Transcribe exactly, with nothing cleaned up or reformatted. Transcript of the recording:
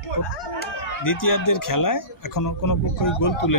দ্বিতীয়ার্ধের খেলায় এখনো কোনো পক্ষই গোল তুলে।